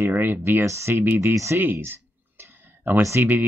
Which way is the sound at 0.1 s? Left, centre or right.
Right.